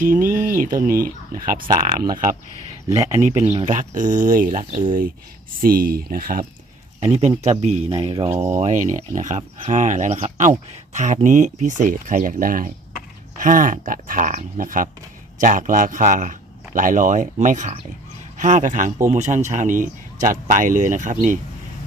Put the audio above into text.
นี่ต้นนี้นะครับ3นะครับ และอันนี้เป็นรักเอยรักเอย4นะครับ อันนี้เป็นกระบี่ในร้อยเนี่ยนะครับ5แล้วนะครับ เอ้าถาดนี้พิเศษใครอยากได้ 5 กระถางนะครับ จากราคาหลายร้อยไม่ขาย 5 กระถางโปรโมชั่นเช้านี้จัดไปเลยนะครับนี่